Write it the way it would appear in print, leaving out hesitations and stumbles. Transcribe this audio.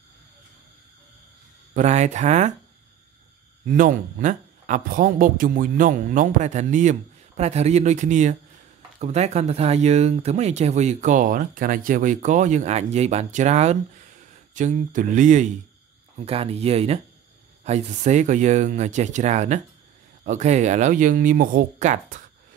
ប្រែថា nom ណា apprendre បូកជាមួយ nom nom ប្រែថានាមប្រែថារៀនដូចគ្នាក៏ប៉ុន្តែគ្រាន់តែថាយើងធ្វើម៉េចយើងចេះវេយ្យាករណ៍ណាកាលណាចេះវេយ្យាករណ៍យើងអាចនិយាយបានច្រើនជាងទូលាយក្នុងការនិយាយណាហើយសរសេរក៏យើងចេះច្រើនណា។ OK ឥឡូវយើង numéro 4។